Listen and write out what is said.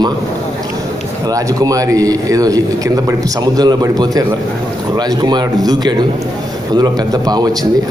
రాజకుమారి ఏదో కింద పడి సముద్రంలో పడిపోతే రాజకుమారుడు దూకాడు, అందులో పెద్ద పాము వచ్చింది.